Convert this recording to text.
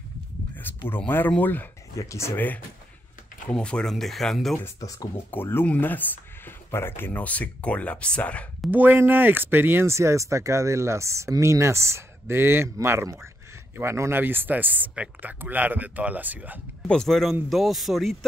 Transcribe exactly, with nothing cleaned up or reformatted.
Es puro mármol y aquí se ve cómo fueron dejando estas como columnas para que no se colapsara. Buena experiencia esta acá de las minas de mármol. Y bueno, una vista espectacular de toda la ciudad. Pues fueron dos horitas.